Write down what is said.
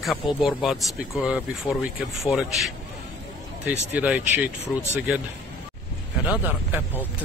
Couple more months before we can forage tasty nightshade fruits again. Another apple.